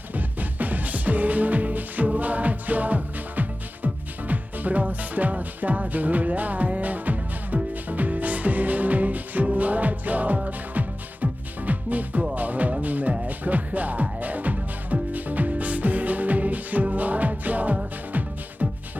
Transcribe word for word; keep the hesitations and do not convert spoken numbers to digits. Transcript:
Стильний чувачок просто так гуляє. Стильний чувачок нікого не кохає. Стильний чувачок.